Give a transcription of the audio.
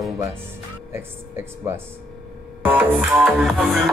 Bass. X bass.